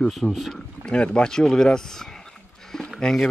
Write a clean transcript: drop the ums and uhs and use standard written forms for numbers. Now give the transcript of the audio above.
Yapıyorsunuz. Evet, bahçe yolu biraz engebe.